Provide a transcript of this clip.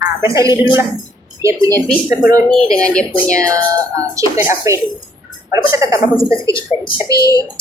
Best seller dululah. Dia punya beef pepperoni dengan dia punya chicken alfredo. Walaupun saya tak berapa suka sikit chicken, tapi.